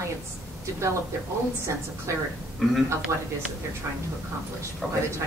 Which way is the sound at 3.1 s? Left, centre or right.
Right.